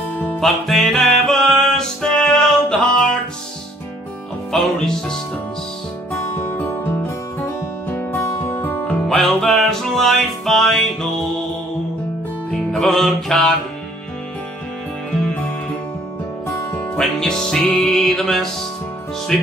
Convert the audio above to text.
But they never stilled the hearts of our resistance. And while there's life, I know they never can. When you see the mist sweep